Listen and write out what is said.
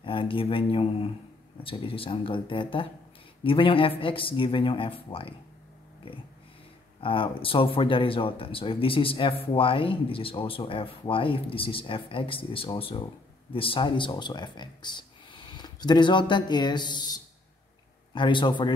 Given yung, let's say this is angle theta. Given yung Fx, given yung Fy. Okay. Solve for the resultant. So if this is Fy, this is also Fy. If this is Fx, this side is also Fx. So the resultant is, how do you solve for the